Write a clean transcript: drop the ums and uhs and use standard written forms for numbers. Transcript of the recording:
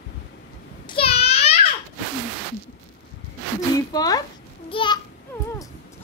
Cat. G for?